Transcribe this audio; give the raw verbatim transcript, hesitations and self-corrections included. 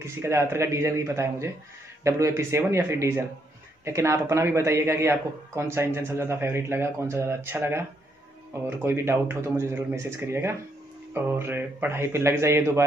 किसी का ज़्यादातर का डीजल ही पता है मुझे, W A P seven या फिर डीजल। लेकिन आप अपना भी बताइएगा कि आपको कौन सा इंजन सबसे ज़्यादा फेवरेट लगा, कौन सा ज़्यादा अच्छा लगा। और कोई भी डाउट हो तो मुझे ज़रूर मैसेज करिएगा। और पढ़ाई पे लग जाइए दोबारा।